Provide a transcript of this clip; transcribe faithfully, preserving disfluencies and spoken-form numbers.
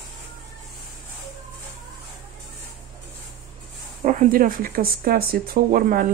نروح نديرها في الكسكاس يتفور مع.